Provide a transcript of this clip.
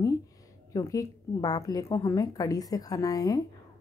क्योंकि बाफले को हमें कड़ी से खाना है।